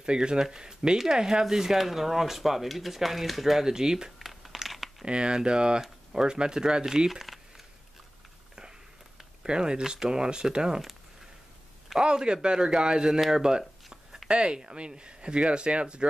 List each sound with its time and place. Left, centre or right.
0.0 s speech: right; by 3.6 s centre
3.6 s speech: centre
4.2 s crumpling: centre
5.0 s speech: right
7.1 s speech: centre
9.4 s speech: centre
12.0 s speech: right
13.8 s a sound: centre
14.3 s speech: right